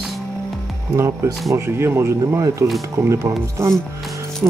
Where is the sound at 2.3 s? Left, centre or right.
Right.